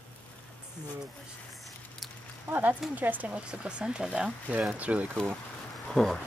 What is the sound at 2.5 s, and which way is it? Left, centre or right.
Speech, right.